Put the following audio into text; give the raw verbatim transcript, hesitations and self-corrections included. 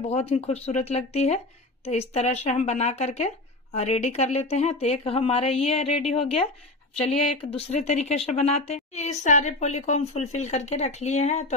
बहुत ही खूबसूरत लगती है। तो इस तरह से हम बना करके और रेडी कर लेते हैं। तो एक हमारा ये रेडी हो गया। चलिए एक दूसरे तरीके से बनाते हैं। ये सारे पोली को हम फुलफिल करके रख लिए हैं। तो।